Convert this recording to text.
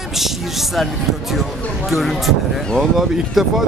Bir şiirsellik katıyor görüntülere. Vallahi abi ilk defa.